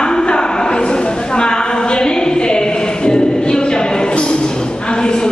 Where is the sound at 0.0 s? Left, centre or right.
Centre.